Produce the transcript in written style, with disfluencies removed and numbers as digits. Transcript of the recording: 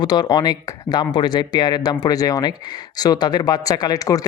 কবুতর অনেক দাম পড়ে যায়, পেয়ারের দাম পড়ে যায় অনেক। সো তাদের বাচ্চা কালেক্ট করতে।